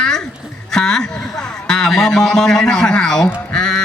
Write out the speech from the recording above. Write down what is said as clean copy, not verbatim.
ค่ะมอบ ให้น้อง ค่ะ เขา อ่า